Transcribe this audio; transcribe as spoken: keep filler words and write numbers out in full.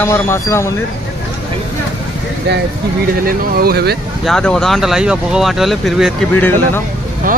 ଆମର ମାଉସୀ ମା ମନ୍ଦିର। ଏତ୍କି ଭିଡ଼ ହେଲେନ ଆଉ ହେବେ। ଇହାଦେ ଅଧା ଘଣ୍ଟା ଲାଗିବ ଭୋଗ ବାଣ୍ଟି ହେଲେ, ଫିର ବି ଏତ୍କି ଭିଡ଼ ହେଇଗଲେନ। ହଁ।